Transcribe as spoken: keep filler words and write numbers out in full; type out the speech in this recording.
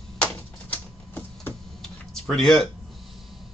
It's a pretty hit.